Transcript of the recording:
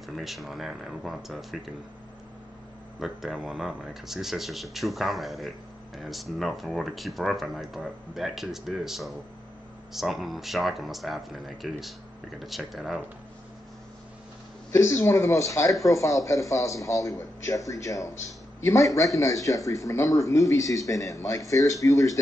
Information on that, man. We're going to have to freaking look that one up, man, because he says it's a true crime addict, and it's not for to keep her up at night, but that case did, so something shocking must have happened in that case. We got to check that out. This is one of the most high-profile pedophiles in Hollywood, Jeffrey Jones. You might recognize Jeffrey from a number of movies he's been in, like Ferris Bueller's